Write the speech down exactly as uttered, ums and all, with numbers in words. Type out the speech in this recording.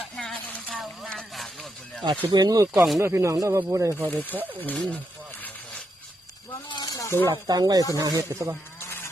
นาของเขามา อาจจะเป็นมือกล่องเด้อพี่น้องเด้อว่าผู้ใดพอได้จะอืม บ่แม่นดอก เบิ่งหลักตั้งไว้เพิ่นหาเฮ็ดไปซะก่อน